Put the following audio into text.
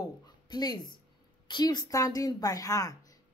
Please keep standing by her.